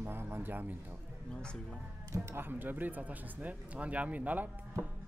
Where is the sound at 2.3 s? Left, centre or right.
Right.